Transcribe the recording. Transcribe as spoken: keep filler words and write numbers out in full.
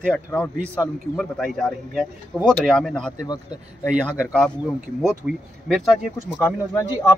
थे, अठारह और बीस साल उनकी उम्र बताई जा रही है, वो दरिया में नहाते वक्त यहाँ गरकाब हुए, उनकी मौत हुई। मेरे साथ ये कुछ मुकामी नौजवान जी, आप।